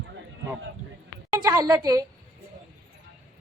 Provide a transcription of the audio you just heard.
त्यांची हालत आहे.